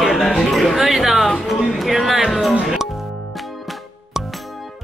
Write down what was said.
無理だ。いらないもう。